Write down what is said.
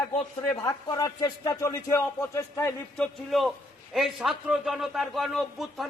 গোত্রে ভাগ করার চেষ্টা চলেছে, অপচেষ্টায় লিপ্ত ছিল। এই ছাত্র জনতার গণ অভ্যুত্থান।